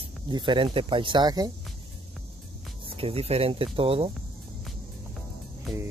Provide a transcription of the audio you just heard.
Diferente paisaje, es que es diferente todo.